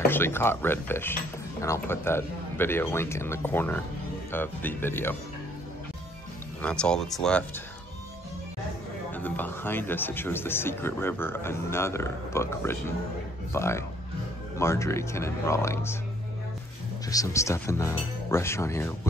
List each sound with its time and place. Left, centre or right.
0.1 s speech: centre
6.6 s speech: centre
9.1 s speech: centre
17.1 s speech: centre